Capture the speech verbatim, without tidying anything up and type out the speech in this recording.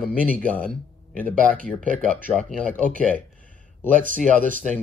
A minigun in the back of your pickup truck, and you're like, okay, let's see how this thing